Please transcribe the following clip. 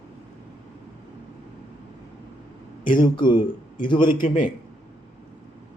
இதுக்கு இதுவரைக்குமே.